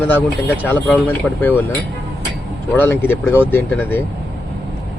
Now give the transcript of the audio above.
మీద ఆగుంటే ఇంకా చాలా ప్రాబ్లం అయితే పడిపోయేవాళ్ళు. చూడాలి ఇంక ఇది ఎప్పుడు కావద్దు ఏంటనేది.